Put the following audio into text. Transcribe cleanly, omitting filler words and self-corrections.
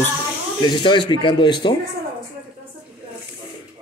Les estaba explicando esto.